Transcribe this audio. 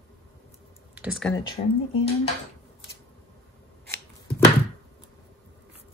Just gonna trim the end.